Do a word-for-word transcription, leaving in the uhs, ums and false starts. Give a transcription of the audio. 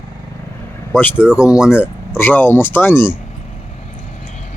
Бачите, в якому вони ржавому стані.